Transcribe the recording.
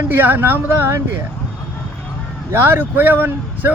ஆண்டியா? நாம தான் ஆண்டிய. யார் குயவன்?